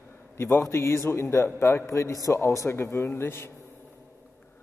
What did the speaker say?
Die Worte Jesu in der Bergpredigt so außergewöhnlich?